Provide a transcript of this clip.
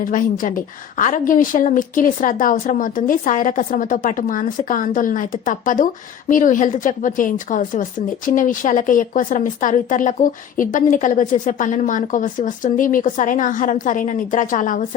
నిర్వహించండి. ఆరోగ్యం విషయంలో మిక్కిలి శ్రద్ధ అవసరమవుతుంది. శారీరక శ్రమతో పాటు మానసిక ఆందోళన అయితే తప్పదు. మీరు హెల్త్ చెకప్ చేయించుకోవాల్సి వస్తుంది. చిన్న విషయాలకే ఎక్కువ శ్రమిస్తారు. ఇతరులకు ఇబ్బందిని కలుగజేసే పనులను మానుకోవాల్సి వస్తుంది. మీకు సరైన ఆహారం, సరైన నిద్ర చాలా అవసరం.